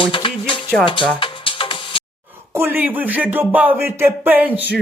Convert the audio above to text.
Оті дівчата. Коли ви вже добавите пенсію?